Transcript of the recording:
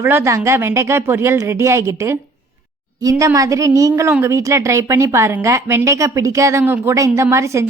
அவ்வளோதாங்க, வெண்டைக்காய் பொரியல் ரெடி ஆகிட்டு. இந்த மாதிரி நீங்களும் உங்கள் வீட்டில் ட்ரை பண்ணி பாருங்கள். வெண்டைக்காய் பிடிக்காதவங்க கூட இந்த மாதிரி செஞ்சு.